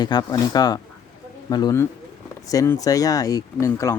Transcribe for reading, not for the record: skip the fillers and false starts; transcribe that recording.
ครับอันนี้ก็ มาลุ้น เซนเซย่าอีกหนึ่งกล่อง